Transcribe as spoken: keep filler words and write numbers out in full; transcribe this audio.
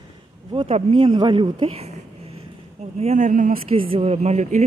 Вот обмен валюты. Вот, ну я, наверное, в Москве сделаю обмен валюты. Или